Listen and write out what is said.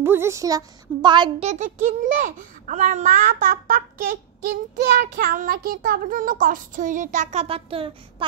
বুঝেছিলাম বার্থডেতে কিনলে আমার মা পাপা কেক কিনতে আর খেলনা কিনতে আমার জন্য কষ্ট হয়ে যায়, টাকা।